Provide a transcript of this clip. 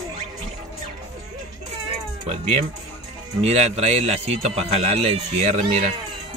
Pues bien, mira, trae el lacito para jalarle el cierre, mira.